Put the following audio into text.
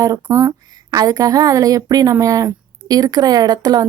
இருக்கும். அதுக்காக அதில் எப்படி நம்ம இருக்கிற இடத்துல வந்து.